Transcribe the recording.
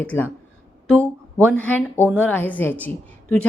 घेतला. तू one hand owner आहेस ह्याची. तुझ्या.